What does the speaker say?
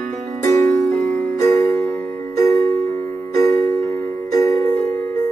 (no speech)